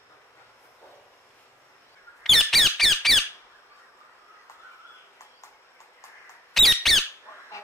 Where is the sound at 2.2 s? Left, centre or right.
Centre.